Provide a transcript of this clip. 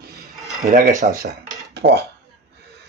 Mirad qué salsa. ¡Buah!